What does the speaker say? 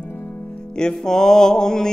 If only.